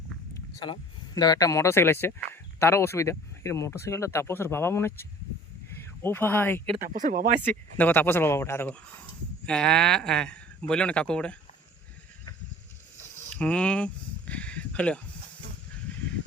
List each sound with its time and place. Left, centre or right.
0.6 s speech: centre
6.8 s speech: right
7.4 s speech: centre
13.3 s a sound: centre